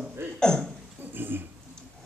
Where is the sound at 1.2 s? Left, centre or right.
Right.